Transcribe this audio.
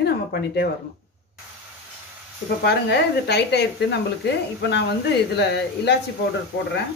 நம்ம பண்ணிகிட்டே வரணும். இப்போ பாருங்கள், இது டைட் ஆயிடுச்சு நம்மளுக்கு. இப்போ நான் வந்து இதில் இலாச்சி பவுடர் போடுறேன்.